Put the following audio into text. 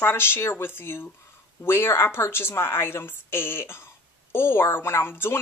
Try to share with you where I purchase my items at, or when I'm doing